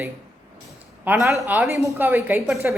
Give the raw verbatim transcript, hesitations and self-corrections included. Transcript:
ஆனால் அதிமுகவை கைப்பற்ற.